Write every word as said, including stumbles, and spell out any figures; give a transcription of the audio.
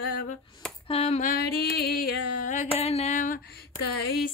हमारी अगनवा। कैसे।